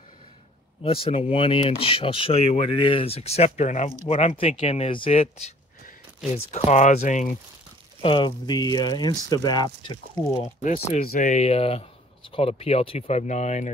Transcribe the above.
Less than a 1 inch. I'll show you what it is, acceptor. And what I'm thinking is it is causing of the Instavap to cool. This is a, it's called a PL259.